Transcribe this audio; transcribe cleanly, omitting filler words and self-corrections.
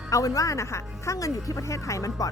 เอาเป็นว่านะคะ ถ้าเงินอยู่ที่ประเทศไทยมันปลอด